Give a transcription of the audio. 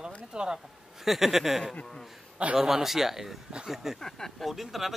Ini telur apa? Telur manusia ini. Udin ternyata.